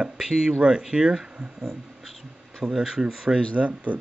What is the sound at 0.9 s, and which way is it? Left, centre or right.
Speech, right.